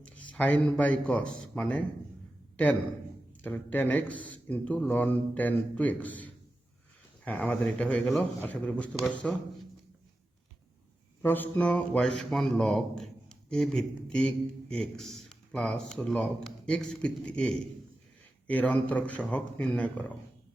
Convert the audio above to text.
Sign by cos মানে ten, তাহলে tan x into ln tan two x। হ্যাঁ, আমাদের এটা হয়ে গেল, আশা করি বুঝতে পারছো। প্রশ্ন, ওয়াই সমান লগ এ ভিত্তিক x plus log x ভিত্তিক এ এর অন্তরক সহগ নির্ণয় করো।